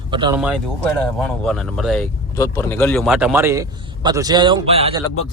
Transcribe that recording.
અટાણમાં અહીંથી ઉપાડ્યા ભાણું ભાણા બધા જોધપુરની ગલીઓ માટા મારી પાછું છે. હું ભાઈ આજે લગભગ.